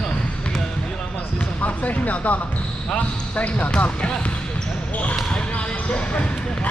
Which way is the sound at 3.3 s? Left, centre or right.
Left.